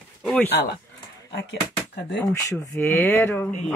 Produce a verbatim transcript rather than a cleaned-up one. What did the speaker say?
Ui. Ah lá. Aqui, ó. Cadê? Um chuveiro.